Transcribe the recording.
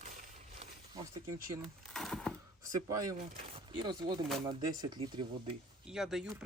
Ось таким чином. Всипаємо і розводимо на 10 літрів води. І я даю.